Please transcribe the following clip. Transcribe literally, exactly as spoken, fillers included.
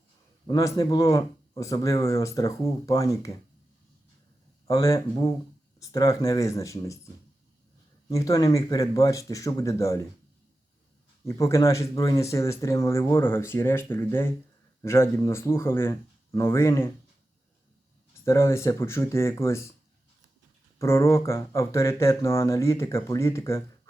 У нас не було особливого страху, паніки, але був страх невизначеності. Ніхто не міг передбачити, що буде далі. І поки наші Збройні сили стримували ворога, всі решта людей жадібно слухали новини, старалися почути якогось пророка, авторитетного аналітика, політика.